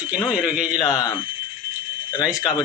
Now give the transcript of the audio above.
Chicken, 20 కేజీల rice కాబట్టి.